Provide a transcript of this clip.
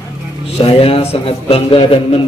Saya sangat bangga dan